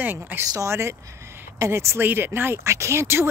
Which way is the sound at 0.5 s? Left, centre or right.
Right.